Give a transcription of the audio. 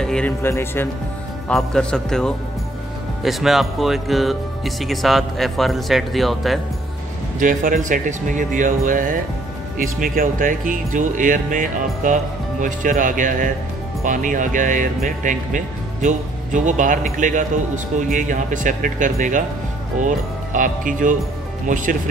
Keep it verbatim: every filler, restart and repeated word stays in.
Air inflation आप कर सकते हो। इसमें आपको एक इसी के साथ F R L set दिया होता है। जो F R L set इसमें ये दिया हुआ है, इसमें क्या होता है कि जो एयर में आपका मॉइस्चर आ गया है, पानी आ गया है एयर में, टैंक में, जो जो वो बाहर निकलेगा तो उसको ये यहाँ पे सेपरेट कर देगा और आपकी जो मॉइस्चर।